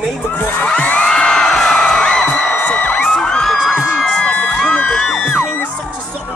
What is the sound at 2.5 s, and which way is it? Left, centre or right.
Music, left.